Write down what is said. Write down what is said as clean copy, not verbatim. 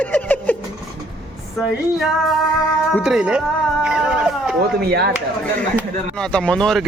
सैया. कुत्रे इले. हो, तुम्ही या आता. आता मनोहर.